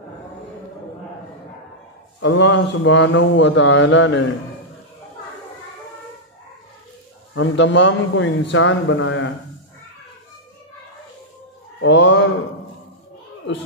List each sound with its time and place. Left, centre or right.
2.1 s a man's voice: left
7.3 s a man's voice: left
11.8 s a man's voice: left